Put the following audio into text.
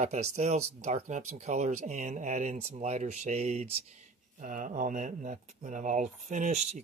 Pastels, darken up some colors and add in some lighter shades on it. And when I'm all finished, you